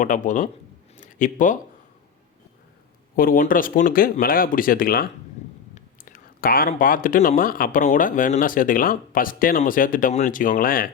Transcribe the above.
போட்டால் போதும். இப்போது ஒரு 1.5 ஸ்பூனுக்கு மிளகாய் பொடி சேர்த்துக்கலாம். காரம் பார்த்துட்டு நம்ம அப்புறம் கூட வேணும்னா சேர்த்துக்கலாம். ஃபஸ்ட்டே நம்ம சேர்த்துட்டோம்னு வச்சுக்கோங்களேன்.